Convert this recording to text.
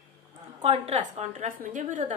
Contrast, contrast म्हणजे विरोधाभास.